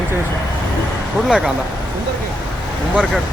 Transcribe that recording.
कुठला आहे कांदा? उंबरखेड.